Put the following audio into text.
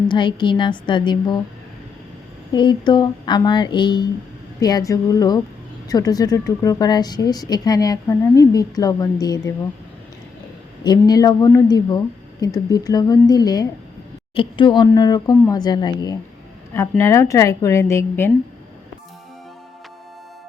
সন্ধ্যায় কী নাস্তা দিব। এই তো আমার এই পেঁয়াজগুলো ছোট ছোট টুকরো করা শেষ। এখানে এখন আমি বিট লবণ দিয়ে দেব। এমনি লবণও দিব, কিন্তু বিট লবণ দিলে একটু অন্যরকম মজা লাগে। আপনারাও ট্রাই করে দেখবেন।